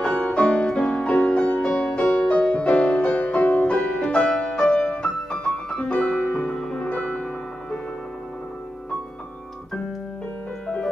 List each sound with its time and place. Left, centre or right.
0.2 s music: left
1.3 s music: left